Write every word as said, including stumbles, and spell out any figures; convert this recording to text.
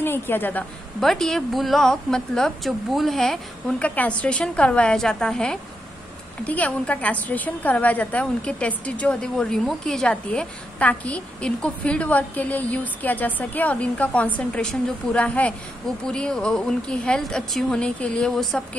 नहीं किया जाता। बट ये बुलॉक मतलब जो बुल है उनका कैस्ट्रेशन करवाया जाता है, ठीक है, उनका कैस्ट्रेशन करवाया जाता है, उनके टेस्टिस जो होती है वो रिमूव की जाती है ताकि इनको फील्ड वर्क के लिए यूज किया जा सके और इनका कंसंट्रेशन जो पूरा है वो पूरी उनकी हेल्थ अच्छी होने के लिए वो सब के।